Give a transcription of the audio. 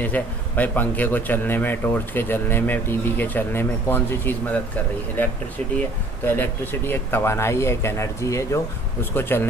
से भाई पंखे को चलने में, टॉर्च के जलने में, टीवी के चलने में कौन सी चीज़ मदद कर रही है? इलेक्ट्रिसिटी है। तो इलेक्ट्रिसिटी एक तवानाई है, एक एनर्जी है जो उसको चलने।